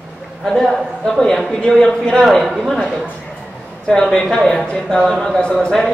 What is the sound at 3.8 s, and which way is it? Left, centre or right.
Speech, centre.